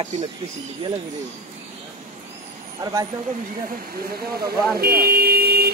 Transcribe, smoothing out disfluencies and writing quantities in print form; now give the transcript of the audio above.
আর 22 লক্ষ বেশি।